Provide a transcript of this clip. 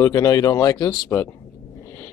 Luke, I know you don't like this, but